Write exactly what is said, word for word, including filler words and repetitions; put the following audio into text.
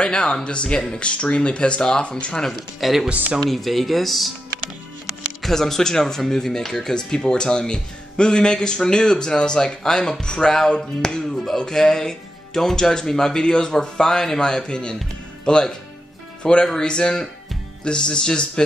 Right now, I'm just getting extremely pissed off. I'm trying to edit with Sony Vegas because I'm switching over from Movie Maker because people were telling me, Movie Maker's for noobs, and I was like, I'm a proud noob, okay? Don't judge me. My videos were fine in my opinion. But like, for whatever reason, this is just